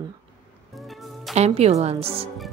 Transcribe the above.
Ambulance.